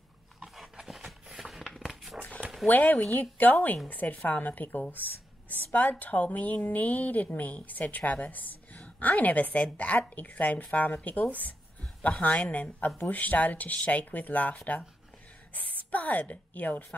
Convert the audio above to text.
"Where were you going?" said Farmer Pickles. "Spud told me you needed me," said Travis. "I never said that," exclaimed Farmer Pickles. Behind them, a bush started to shake with laughter. "Spud!" yelled